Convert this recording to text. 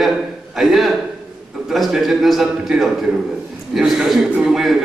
А я 25 лет назад потерял первый. Я вам скажу, что вы мои.